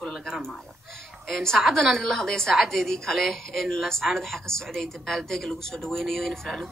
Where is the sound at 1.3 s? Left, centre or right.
Centre.